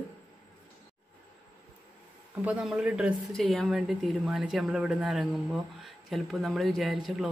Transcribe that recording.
അപ്പോൾ നമ്മളൊരു ഡ്രസ്സ് ചെയ്യാൻ വേണ്ടി തീരുമാനിച്ച് നമ്മളിവിടെ നിന്ന് ഇറങ്ങുമ്പോൾ ചിലപ്പോൾ നമ്മൾ വിചാരിച്ച ക്ലോത്ത്.